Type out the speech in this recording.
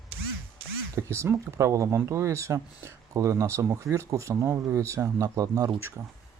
Такий замок, як правило, монтується, коли на саму хвіртку встановлюється накладна ручка.